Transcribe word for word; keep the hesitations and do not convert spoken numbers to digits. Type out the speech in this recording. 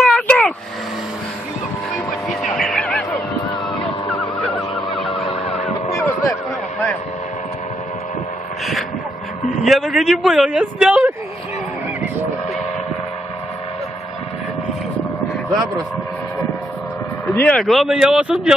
Воздух! Хуй его знает, хуй его знает. Я только не понял, я снял. Запросто. Не, главное, я вас успел.